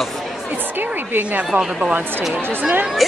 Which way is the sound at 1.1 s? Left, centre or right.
Right.